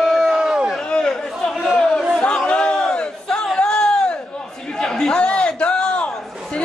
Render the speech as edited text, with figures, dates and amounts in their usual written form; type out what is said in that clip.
Sors-le! Sors-le! C'est lui qui arbitre. Allez, dehors!